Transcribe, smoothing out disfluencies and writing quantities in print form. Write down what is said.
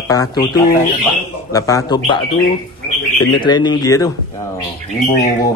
800 tu, 800 bak tu kena training dia tu. Oh, ini.